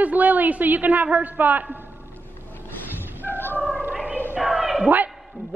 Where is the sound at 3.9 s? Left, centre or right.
Right.